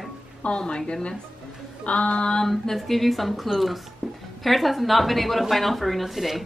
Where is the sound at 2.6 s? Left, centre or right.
Centre.